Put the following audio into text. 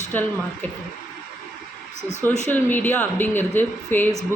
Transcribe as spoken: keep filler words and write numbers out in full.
Digital marketing. So social media அப்படிங்கிறது Facebook.